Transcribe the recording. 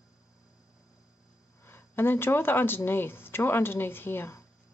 And then draw the underneath. Draw underneath here.